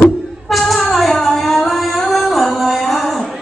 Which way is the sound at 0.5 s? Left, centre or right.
Centre.